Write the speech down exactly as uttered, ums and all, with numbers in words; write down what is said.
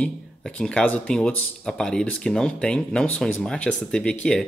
Aqui em casa eu tenho outros aparelhos que não tem, não são smart, essa T V aqui é.